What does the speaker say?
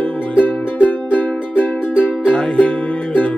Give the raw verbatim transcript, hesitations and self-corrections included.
I hear the